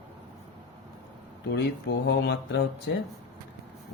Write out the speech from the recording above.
তড়িৎ প্রবাহ মাত্রা হচ্ছে।